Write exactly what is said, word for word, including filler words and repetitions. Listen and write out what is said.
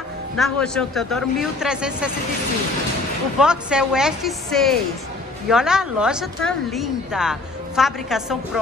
Na rua João Teodoro, mil trezentos e sessenta e cinco. O box é o F seis. E olha, a loja tá linda. Fabricação própria.